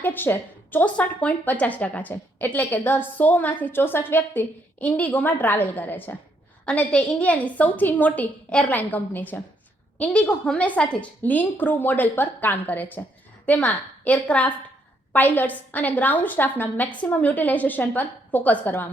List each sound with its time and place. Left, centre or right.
0.0 s a woman's voice: left
6.7 s a woman's voice: centre